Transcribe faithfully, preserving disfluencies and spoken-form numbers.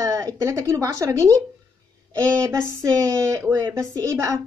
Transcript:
التلاتة كيلو ب عشرة جنيه. آه بس آه بس إيه بقى؟